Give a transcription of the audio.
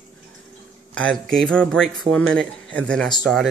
I gave her a break for a minute, and then I started.